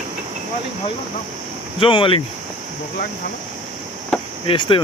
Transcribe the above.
जाउँ वालिङ। भोक लाग्न थाल्यो। यस्तै।